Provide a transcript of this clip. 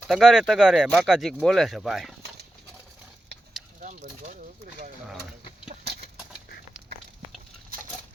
તગારે તગારે બાકાજીક બોલે છે ભાઈ. હા.